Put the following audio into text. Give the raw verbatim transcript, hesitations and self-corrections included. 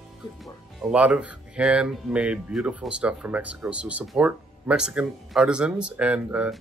Good work. A lot of handmade, beautiful stuff from Mexico. So support Mexican artisans and uh,